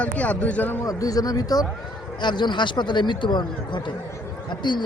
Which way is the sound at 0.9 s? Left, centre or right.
Left.